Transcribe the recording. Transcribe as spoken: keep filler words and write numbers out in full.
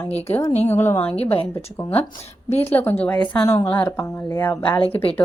வாங்கிக்கோ, நீங்களும் வாங்கி பயன்பெற்றுக்கோங்க. வீட்டில் கொஞ்சம் வயசானவங்களாம் இருப்பாங்க இல்லையா, வேலைக்கு போயிட்டு.